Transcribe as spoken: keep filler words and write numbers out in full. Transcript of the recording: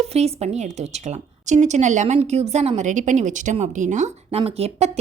Freeze பண்ணி எடுத்து வச்சுக்கலாம். சின்ன சின்ன லெமன் க்யூப்ஸாக நம்ம ரெடி பண்ணி வச்சிட்டோம் அப்படின்னா நமக்கு எப்போ.